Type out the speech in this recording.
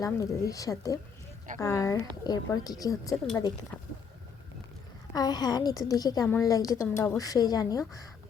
নিতুদির সাথে। আর এরপর কী কী হচ্ছে তোমরা দেখতে থাকো। আর হ্যাঁ, নিতুদিকে কেমন লাগছে তোমরা অবশ্যই জানিও।